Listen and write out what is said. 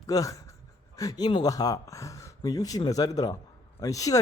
그 이모가 60 몇 살이더라. 아니, 시가.